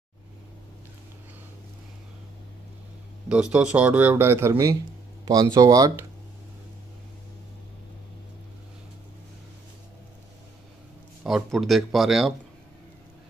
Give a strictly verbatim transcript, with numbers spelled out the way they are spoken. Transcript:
दोस्तों short wave diathermy पाँच सौ वाट, आउटपुट देख पा रहे हैं आप।